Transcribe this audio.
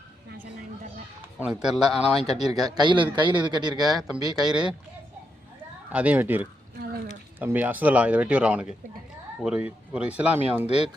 உனக்கு தெரில, ஆனால் வாங்கி கட்டியிருக்க. கையில் இது கட்டியிருக்க தம்பி, கயிறு அதையும் வெட்டியிரு தம்பி. அசதுல்லா இதை வெட்டி விட்றான் அவனுக்கு. ஒரு இஸ்லாமிய வந்து.